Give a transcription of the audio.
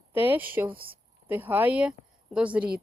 Те, що встигає дозріти.